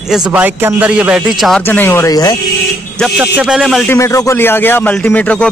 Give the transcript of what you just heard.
इस बाइक के अंदर ये बैटरी चार्ज नहीं हो रही है। जब सबसे पहले मल्टीमीटर को लिया गया, मल्टीमीटर को